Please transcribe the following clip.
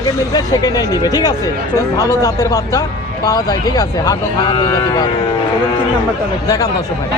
মিলবে সেখানেই নিবে, ঠিক আছে? ভালো জাতের বাচ্চা পাওয়া যায়, ঠিক আছে? হাট ও খামার জাতি পাওয়া যায়। চলুন 3 নাম্বারটা দেখি। দেখান দর্শক ভাই।